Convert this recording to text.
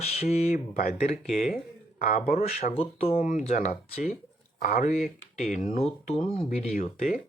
ভাইদেরকে আবারও স্বাগতম জানাচ্ছি আরও একটি নতুন ভিডিওতে।